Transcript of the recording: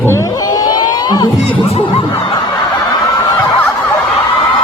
ผม พี่